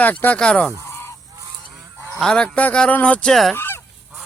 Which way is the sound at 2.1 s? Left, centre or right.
Centre.